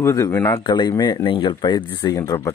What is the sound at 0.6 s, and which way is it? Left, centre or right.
Speech, left.